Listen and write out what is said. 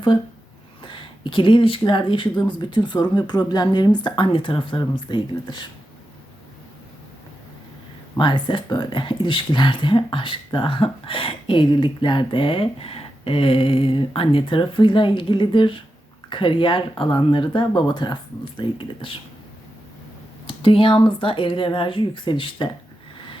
İkili ilişkilerde yaşadığımız bütün sorun ve problemlerimiz de anne taraflarımızla ilgilidir. Maalesef böyle. İlişkilerde, aşkta, evliliklerde anne tarafıyla ilgilidir. Kariyer alanları da baba tarafımızla ilgilidir. Dünyamızda eril enerji yükselişte.